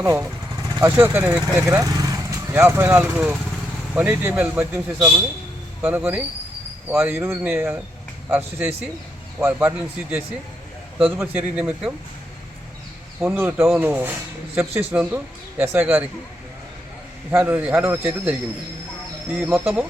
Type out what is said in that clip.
అశోక్ అనే వ్యక్తి దగ్గర 54 180 ml మద్యం సీసాలను కనుగొని వారి ఇరువురిని అరెస్ట్ చేసి వారి బాటిల్ని సీజ్ చేసి తదుపరి చర్య నిమిత్తం పొందూరు town sub station నందు ఎస్ఐ గారికి హ్యాండ్ ఓవర్ చేయడం జరిగింది. ఈ మొత్తము.